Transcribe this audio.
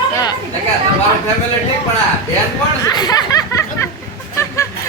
નકર તમારું ફેમિલી ઠીક, પણ આ બેન કોણ છે?